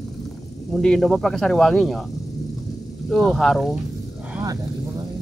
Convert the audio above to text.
Mun di Indo mah pakai sariwangi nya. Tuh harum. Ada di mana?